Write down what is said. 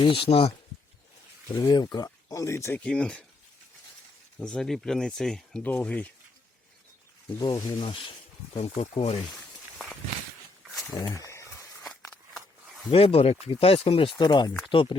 Вічна прививка. Вон дивіться, який він заліплений, цей довгий, довгий наш тонкокорий. Вибор, як в китайському ресторані. Хто